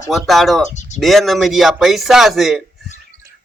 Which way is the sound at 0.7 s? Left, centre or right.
Left.